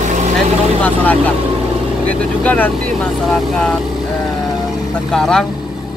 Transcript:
Ekonomi masyarakat. Begitu juga nanti masyarakat Tekarang.